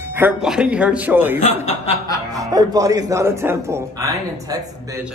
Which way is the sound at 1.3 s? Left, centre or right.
Centre.